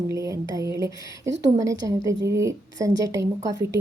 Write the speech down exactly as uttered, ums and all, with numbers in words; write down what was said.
ಅಂತ ಹೇಳಿ. ಇದು ತುಂಬಾ ಚೆನ್ನಾಗಿರ್ತದೆ. ಸಂಜೆ time coffee, tea.